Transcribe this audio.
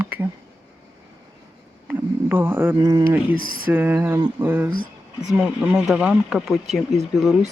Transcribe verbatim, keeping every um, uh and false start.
Ем, Із, е, з Молдаванка, потім із Білорусі.